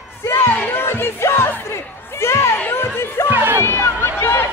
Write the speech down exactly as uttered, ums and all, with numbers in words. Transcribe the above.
Все люди сестры! Все люди сестры!